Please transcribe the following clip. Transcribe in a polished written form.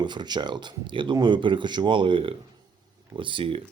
Fairchild. Я думаю, перекочували оці.